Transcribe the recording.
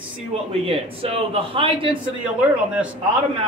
See what we get. So the high density alert on this automatically.